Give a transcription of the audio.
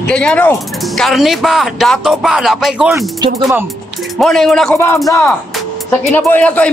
Kaya ngano, karni pa, dato pa, dapay gold. Sabi ko, ma'am. Mo na ingon ako, ma'am, na. Sa kinabuhi na to.